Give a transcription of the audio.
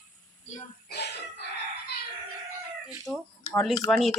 একটু হরলিক্স বানিয়ে।